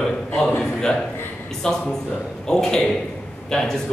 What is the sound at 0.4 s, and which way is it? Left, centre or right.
Speech, left.